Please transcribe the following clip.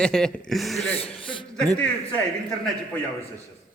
Так ти цей в інтернеті появишся зараз.